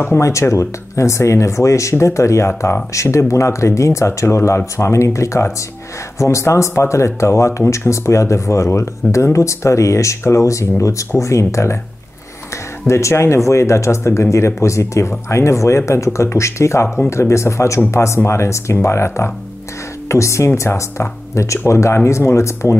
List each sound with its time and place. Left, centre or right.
0.2 s speech: left
12.8 s speech: left